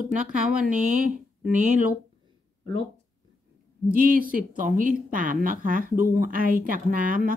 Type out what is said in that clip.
นะคะวันนี้ -22 23นะคะดูไอจากน้ำนะ